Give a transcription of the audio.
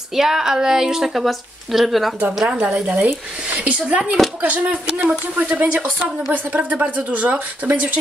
Ja, ale już taka była zrobiona. Dobra, dalej, dalej. I siodlarnię wam pokażemy w innym odcinku i to będzie osobno, bo jest naprawdę bardzo dużo. To będzie w